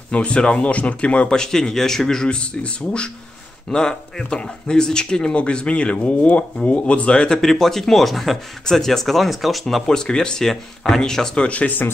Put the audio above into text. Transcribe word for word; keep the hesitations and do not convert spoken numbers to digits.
Но все равно шнурки мое почтение. Я еще вижу и, и свуш на этом, на язычке немного изменили. Во, во, вот за это переплатить можно. Кстати, я сказал, не сказал, что на польской версии они сейчас стоят шесть.